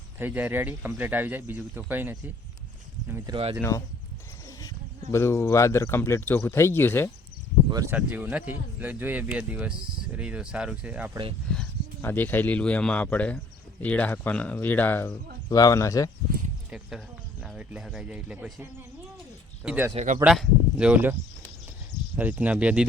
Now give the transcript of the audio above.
થઈ જાય ready, complete આવી જાય, બીજું તો કંઈ નથી. અને મિત્રો, આજનો બધું વાદળ કમ્પ્લીટ ચોખ્ખું થઈ ગયું છે, વરસાદ જેવું નથી. એટલે જોઈએ, 2 દિવસ રહી તો સારું છે. આપણે આ દેખાય લીલું, એમાં આપણે ઈડા હકવાના, ઈડા વાવવાના છે. ટ્રેક્ટર આવે એટલે હકાઈ જાય. એટલે પછી દીધા છે કપડાં, જોઈ લો, આ રીતના બે દીધા.